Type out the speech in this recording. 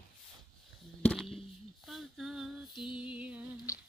Bao giờ kia.